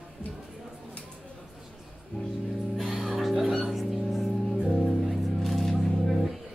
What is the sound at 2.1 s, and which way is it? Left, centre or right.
Speech, left.